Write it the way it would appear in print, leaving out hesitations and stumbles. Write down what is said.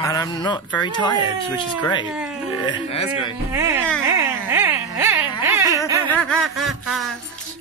And I'm not very tired, which is great. That's great.